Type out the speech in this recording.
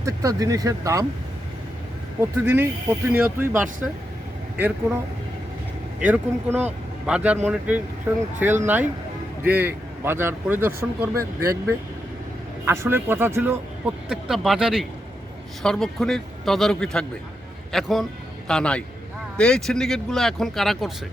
প্রত্যেকটা জিনিসের দাম প্রতিদিনই প্রতিনিয়তই বাড়ছে। এরকম কোনো বাজার মনিটরিং সেল নাই যে বাজার পরিদর্শন করবে, দেখবে। আসলে কথা ছিল প্রত্যেকটা বাজারই সর্বক্ষণিক তদারকি থাকবে, এখন তা নাই। তো এই সিন্ডিকেটগুলো এখন কারা করছে?